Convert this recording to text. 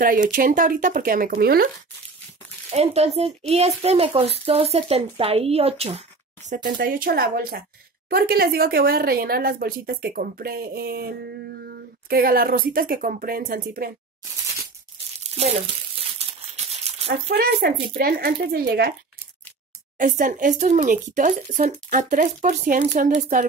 Trae 80 ahorita porque ya me comí uno. Entonces, y este me costó 78. 78 la bolsa. Porque les digo que voy a rellenar las bolsitas que compré en... Que las rositas que compré en San Ciprián. Bueno, afuera de San Ciprián, antes de llegar, están estos muñequitos. Son a 3 por 100, son de Star.